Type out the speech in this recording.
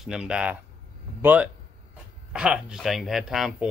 Them die. But I just ain't had time for